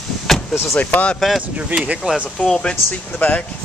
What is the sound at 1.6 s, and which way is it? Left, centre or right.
Speech, right.